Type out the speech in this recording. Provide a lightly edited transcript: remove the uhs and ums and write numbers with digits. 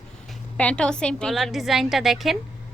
প্যান্টটাও same. গলার ডিজাইনটা দেখেন।